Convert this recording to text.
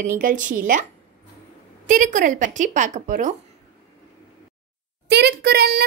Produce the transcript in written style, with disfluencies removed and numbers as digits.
நிகழ்ச்சியில் திருக்குறள் பற்றி பார்க்க போகிறோம். திருக்குறள்னு.